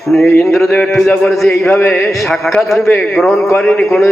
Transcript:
ইন্দ্রদেবের পূজা করেছে, এইভাবে সাক্ষাৎ রূপে গ্রহণ করেনি কোনো।